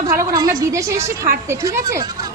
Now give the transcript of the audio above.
ভালো করে আমরা বিদেশে এসে খাটতে, ঠিক আছে?